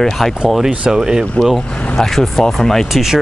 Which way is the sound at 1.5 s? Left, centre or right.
Centre.